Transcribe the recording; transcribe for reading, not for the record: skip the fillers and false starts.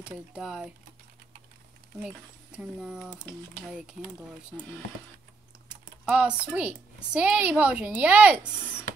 To die. Let me turn that off and light a candle or something. Oh, sweet. Sanity potion, yes!